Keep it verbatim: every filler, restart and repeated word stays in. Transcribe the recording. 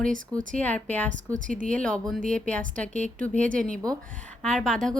মরিচ কুচি আর পেঁয়াজ কুচি দিয়ে লবণ দিয়ে পেঁয়াজটাকে একটু ভেজে নিব। আর বাঁধাকপি।